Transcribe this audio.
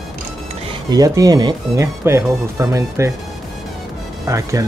Ella tiene un espejo justamente aquí al